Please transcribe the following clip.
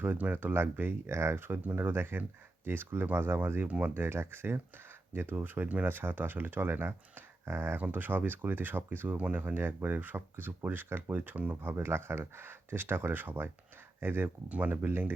শহীদ মিনার তো লাগবেই। শহীদ মিনারও দেখেন যে স্কুলের মাঝামাঝির মধ্যে রাখছে, যেহেতু শহীদ মিনার ছাড়া তো আসলে চলে না। এখন তো সব স্কুলেতে সব কিছু মনে হয় যে একবারে সব কিছু পরিষ্কার পরিচ্ছন্নভাবে রাখার চেষ্টা করে সবাই। এই যে মানে বিল্ডিং।